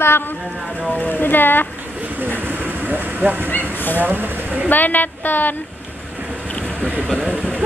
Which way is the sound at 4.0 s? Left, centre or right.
Right.